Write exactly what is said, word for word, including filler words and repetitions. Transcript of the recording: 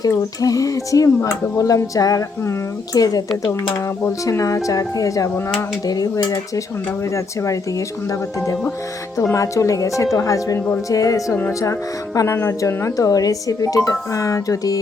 উঠে গেছি, মাকে বললাম চা খেয়ে যেতে, তো মা বলছে না চা খেয়ে যাব না, দেরি হয়ে যাচ্ছে, সন্ধ্যা হয়ে যাচ্ছে, বাড়িতে গিয়ে সন্ধ্যাবাতি দেবো। তো মা চলে গেছে। তো হাজব্যান্ড বলছে সমোসা বানানোর জন্য। তো রেসিপিটি যদি।